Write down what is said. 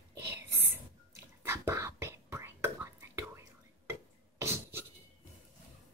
Is the Pop It prank on the toilet.